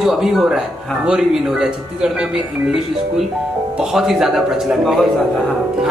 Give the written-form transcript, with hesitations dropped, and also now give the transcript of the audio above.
जो अभी हो रहा है, हाँ। वो रिवील हो जाए। छत्तीसगढ़ में अभी इंग्लिश स्कूल बहुत ही ज्यादा प्रचलन में है। बहुत ज्यादा, हाँ।